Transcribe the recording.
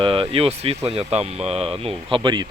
І освітлення там, ну, габарити.